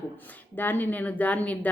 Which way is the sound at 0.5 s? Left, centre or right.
Left.